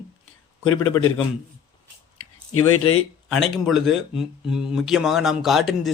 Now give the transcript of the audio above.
குறிப்பிடப்பட்டிருக்கும். இவற்றை அணைக்கும் பொழுது முக்கியமாக நாம் காற்றின்